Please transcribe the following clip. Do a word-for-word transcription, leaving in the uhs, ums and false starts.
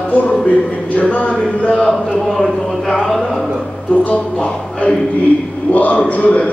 قرب من جمال الله تبارك وتعالى تقطع أيدي وأرجل.